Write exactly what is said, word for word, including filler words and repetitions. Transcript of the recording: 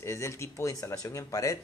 Es del tipo de instalación en pared.